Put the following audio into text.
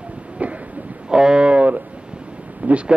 और जिसका।